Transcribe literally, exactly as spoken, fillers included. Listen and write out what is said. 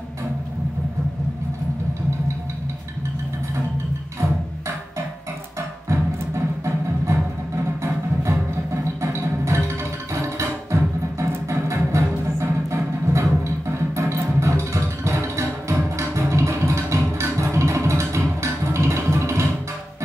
(no speech)